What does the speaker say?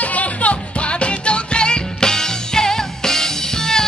Why did those days?